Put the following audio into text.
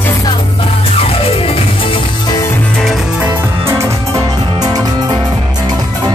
Samba.